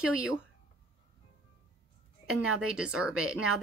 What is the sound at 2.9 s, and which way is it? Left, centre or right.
Speech, centre.